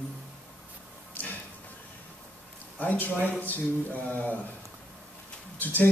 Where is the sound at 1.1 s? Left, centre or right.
Left.